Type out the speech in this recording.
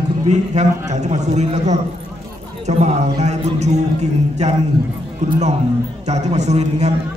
คุณวิครับจากจังหวัดสุรินทร์แล้วก็ เจ้าบ่าวนายบุญชูกิ่งจันทร์คุณหน่องจากจังหวัดสุรินทร์ครับ